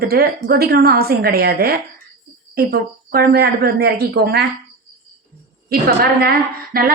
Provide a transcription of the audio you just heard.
கொதிக்கணும்னு அவசியம் கிடையாது. இப்போ குழம்பு அடுப்புல இருந்து இறக்கிக்கோங்க. இப்போ பாருங்க, நல்லா.